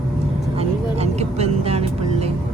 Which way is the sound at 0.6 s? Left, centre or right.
Right.